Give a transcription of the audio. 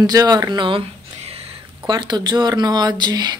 Buongiorno, quarto giorno oggi.